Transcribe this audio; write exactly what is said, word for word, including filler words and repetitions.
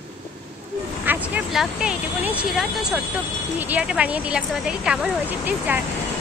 আজকের ব্লগটা এইটুকুনি ছিল, তো ছোট্ট ভিডিওটা বানিয়ে দিলাম তোমাদেরকে, কেমন হয়েছে প্লিজ।